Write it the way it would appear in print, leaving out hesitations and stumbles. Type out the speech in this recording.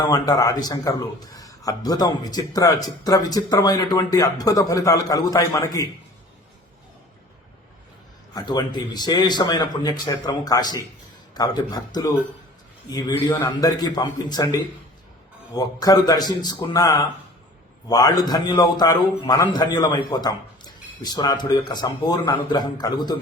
అంటారు ఆదిశంకర్లు. అద్భుతం, చిత్ర విచిత్రమైనటువంటి అద్భుత ఫలితాలు కలుగుతాయి మనకి. అటువంటి విశేషమైన పుణ్యక్షేత్రము కాశీ. కాబట్టి భక్తులు ఈ వీడియోని అందరికీ పంపించండి. ఒక్కరు దర్శించుకున్నా వాళ్ళు ధన్యులవుతారు, మనం ధన్యులమైపోతాం. విశ్వనాథుడి యొక్క సంపూర్ణ అనుగ్రహం కలుగుతుంది.